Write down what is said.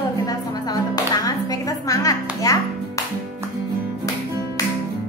Kita sama-sama tepuk tangan supaya kita semangat ya.